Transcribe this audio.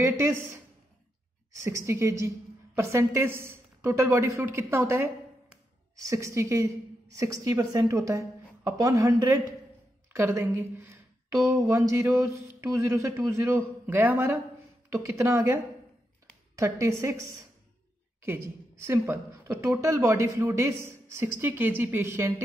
Weight is 60 kg, percentage total body fluid कितना होता है? 60% होता है, अपॉन 100 कर देंगे तो 1020 से 20 गया हमारा, तो कितना आ गया? 36 kg, simple. तो total body fluid is 60 kg patient।